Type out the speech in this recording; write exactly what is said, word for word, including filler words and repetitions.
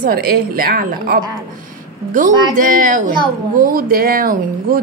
إيه؟ لأعلى، up. الأعلى. Go بعدين down. بتنور. Go down, go.